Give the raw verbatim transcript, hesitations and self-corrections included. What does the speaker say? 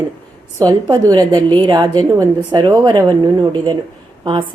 ಸ್ವಲ್ಪ ದೂರದಲ್ಲಿ ರಾಜನು ಒಂದು ಸರೋವರವನ್ನು ನೋಡಿದನು. ಆ.